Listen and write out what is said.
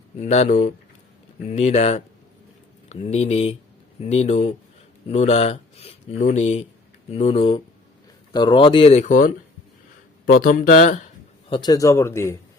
নানু, নিনা, নিনি, নিনু, নুনা, নুনি, নুনু। র দিয়ে দেখুন, প্রথমটা হচ্ছে জবর দিয়ে।